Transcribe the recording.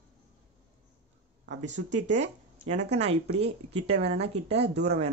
அப்படி சுற்றிட்டு எனக்கு நான் இப்படி கிட்ட வேணும்னா கிட்ட, தூரம் வேணும்.